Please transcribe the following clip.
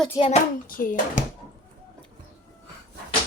Götü yemem ki.